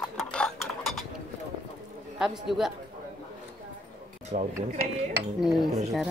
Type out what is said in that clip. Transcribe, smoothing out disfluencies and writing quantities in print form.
Habis juga. Nih sekarang.